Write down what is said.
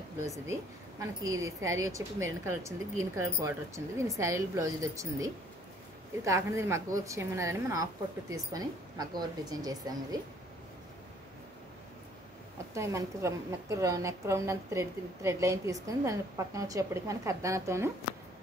Blouse ఇది. మనకి ఇది శారీ వచ్చేప్పుడు మెరూన్ కలర్ వచ్చింది, green colour border వచ్చింది. దీని శారీ బ్లౌజ్ ఇది వచ్చింది. ఇది కాకుండా దీన్ని మగ్గ వర్క్ చేయమన్నారని మనం ఆఫ్ పట్టు తీసుకొని మగ్గ వర్క్ డిజైన్ చేసాము. ఇది మొత్తం మనకి నెక్ రౌండ్ అంతా థ్రెడ్ లైన్ తీసుకొని దాని పక్కన వచ్చేప్పటికి మనకి అద్దానతోను.